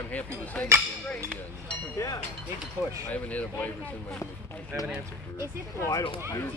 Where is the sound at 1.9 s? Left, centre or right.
Left.